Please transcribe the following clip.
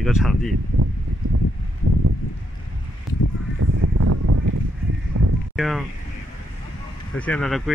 一个场地。它现在的规。